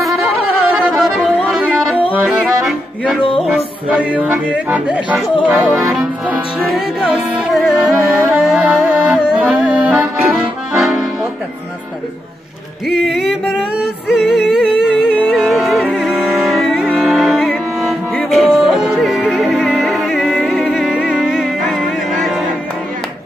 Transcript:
Staroga boli, boli, jer ostaje uvijek nešto zbog čega se. Otac nastavi. I mrzi i voli.